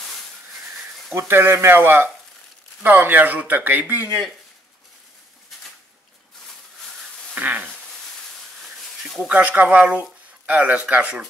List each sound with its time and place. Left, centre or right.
1.1 s speech: right
7.3 s a sound: right
9.3 s speech: centre